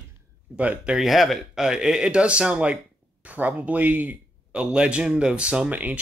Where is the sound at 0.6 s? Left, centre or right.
Right.